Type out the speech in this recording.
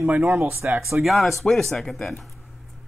My normal stack. So Giannis, wait a second then.